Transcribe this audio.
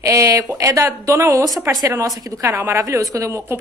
É da Dona Onça, parceira nossa aqui do canal, maravilhoso. Quando eu compro